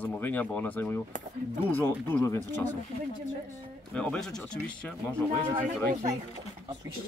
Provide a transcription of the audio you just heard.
Zamówienia, bo one zajmują dużo, dużo więcej czasu. Obejrzeć oczywiście, można obejrzeć do ręki.